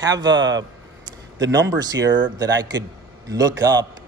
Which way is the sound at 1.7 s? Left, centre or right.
Centre.